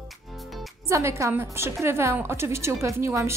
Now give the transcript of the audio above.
Zamykam przykrywę. Oczywiście upewniłam